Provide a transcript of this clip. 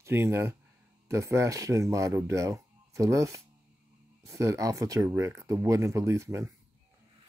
Gina, the fashion model, though. So let's, said Officer Rick, the wooden policeman.